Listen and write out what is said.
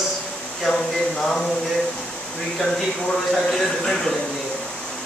क्या होंगे, नाम होंगे, क्योंकि कंट्री कोड और ये सारी चीज़ें डिफरेंट हो जाएंगी।